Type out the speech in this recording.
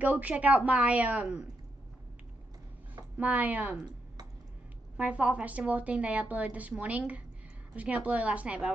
Go check out my fall festival thing that I uploaded this morning. I was gonna upload it last night, but I